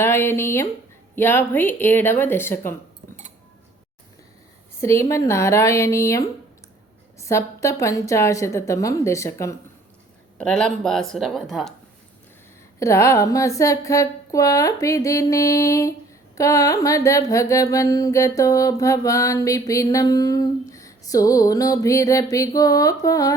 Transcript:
నారాయణీయం 57వ దశకం. శ్రీమన్నారాయణీయం సప్తపంచాశతతమం దశకం. ప్రలంబాసురవధ. రామసఖ క్వాపి దినే కామద భగవన్ గతో భవాన్ విపినం సూనుభిరపి గోపాల.